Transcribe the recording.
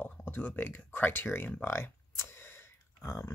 I'll do a big Criterion buy.